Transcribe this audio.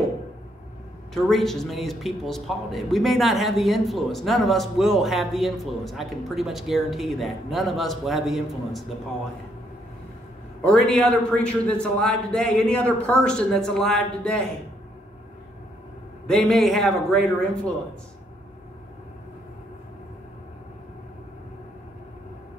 To reach as many people as Paul did. We may not have the influence. None of us will have the influence. I can pretty much guarantee that. None of us will have the influence that Paul had. Or any other preacher that's alive today, any other person that's alive today. They may have a greater influence.